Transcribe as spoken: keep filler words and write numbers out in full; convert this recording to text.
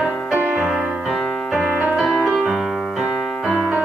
(no speech)